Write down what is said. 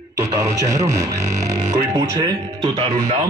તો તારો ચહેરો ન હોય, કોઈ પૂછે તો તારું નામ.